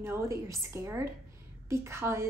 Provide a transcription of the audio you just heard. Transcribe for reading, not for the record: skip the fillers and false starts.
Know that you're scared because